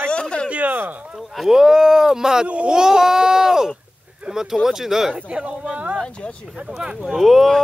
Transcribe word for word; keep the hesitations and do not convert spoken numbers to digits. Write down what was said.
Wow, mà wow, mà thông quá chuyện rồi. Wow.